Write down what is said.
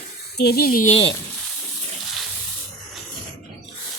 தெரியலையே.